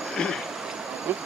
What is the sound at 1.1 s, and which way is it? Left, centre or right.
Speech, right.